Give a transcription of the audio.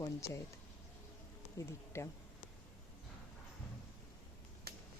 পঞ্চায়েত এদিকটা।